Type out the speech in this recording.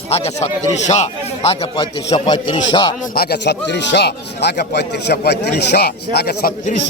আগে 3600, আগে 3500, 3500, আগে 3600, আগে 3500, 3500, আগে 3600।